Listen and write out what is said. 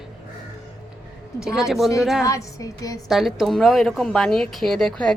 ঠিক আছে বন্ধুরা, তাহলে তোমরাও এরকম বানিয়ে খেয়ে দেখো।